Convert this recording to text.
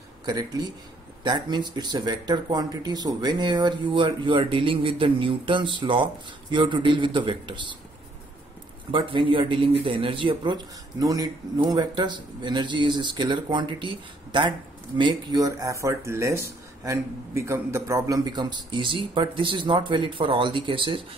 correctly. That means it's a vector quantity. So whenever you are dealing with the Newton's law, you have to deal with the vectors. But when you are dealing with the energy approach, no need, no vectors. Energy is a scalar quantity that make your effort less and the problem becomes easy. But this is not valid for all the cases.